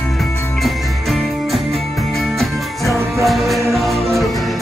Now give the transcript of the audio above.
Don't throw it all away.